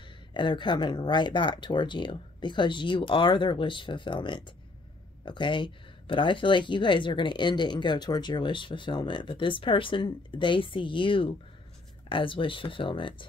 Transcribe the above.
And they're coming right back towards you because you are their wish fulfillment. Okay? But I feel like you guys are going to end it and go towards your wish fulfillment. But this person, they see you as wish fulfillment.